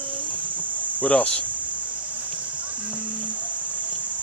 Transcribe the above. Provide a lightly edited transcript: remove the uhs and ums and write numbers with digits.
What else?